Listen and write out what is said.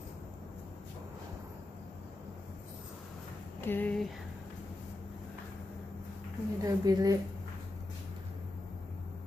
Okey. Ini dia bilik.